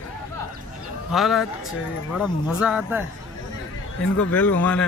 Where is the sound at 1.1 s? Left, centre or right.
Centre.